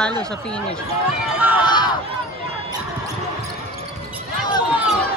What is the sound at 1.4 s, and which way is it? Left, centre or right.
Crowd, centre.